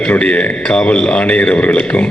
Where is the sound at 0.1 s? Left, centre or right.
Left.